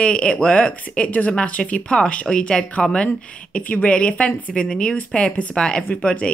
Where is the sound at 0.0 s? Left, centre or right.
Left.